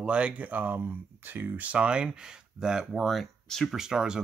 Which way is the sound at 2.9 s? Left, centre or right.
Centre.